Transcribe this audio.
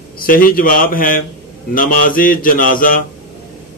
सही जवाब है नमाज जनाजा।